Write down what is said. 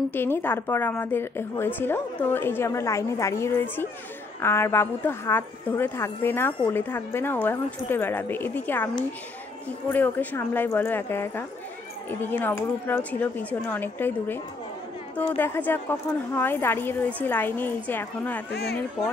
টেনে তারপর আমাদের হয়েছিল। তো এই যে আমরা লাইনে দাঁড়িয়ে রয়েছি, আর বাবু তো হাত ধরে থাকবে না, কোলে থাকবে না, ও এখন ছুটে বেড়াবে। এদিকে আমি কি করে ওকে সামলাই বলো একা একা। এদিকে নবরূপরাও ছিল পিছনে অনেকটাই দূরে। তো দেখা যাক কখন হয়। দাঁড়িয়ে রয়েছি লাইনে, এই যে এখনও এতজনের পর।